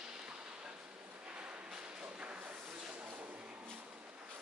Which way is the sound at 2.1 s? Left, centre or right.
Right.